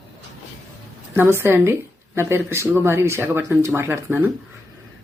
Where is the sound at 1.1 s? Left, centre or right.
Right.